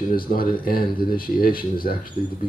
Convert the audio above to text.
Is not an end, initiation is actually the